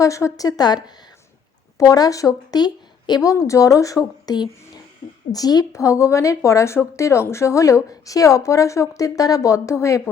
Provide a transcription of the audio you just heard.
হচ্ছে তার পরাশক্তি এবং জড়শক্তি। জীব ভগবানের পরাশক্তির অংশ হলেও সে অপরাশক্তির দ্বারা বদ্ধ হয়ে।